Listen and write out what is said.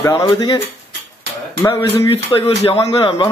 Bana o'ting. Men o'zim YouTube'da ko'rish yomon ko'raman.